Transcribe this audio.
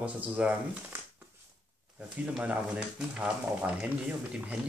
Was dazu sagen. Ja, viele meiner Abonnenten haben auch ein Handy und mit dem Handy